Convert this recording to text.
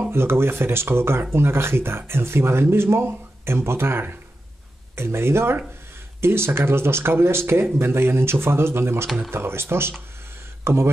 Lo que voy a hacer es colocar una cajita encima del mismo, empotrar el medidor y sacar los dos cables que vendrían enchufados donde hemos conectado estos. Como